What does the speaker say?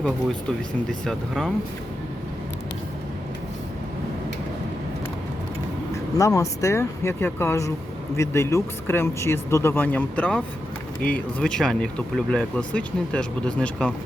Вагою 180 грам. Намасте, як я кажу, від Deluxe крем-чіз з додаванням трав. І звичайний, хто полюбляє класичний, теж буде знижка.